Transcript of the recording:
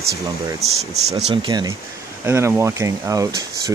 Of lumber. It's uncanny. And then I'm walking out through